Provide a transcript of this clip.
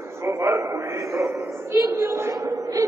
Suo far pulito. Signore.